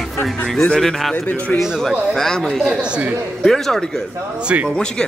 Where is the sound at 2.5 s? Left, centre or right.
Centre.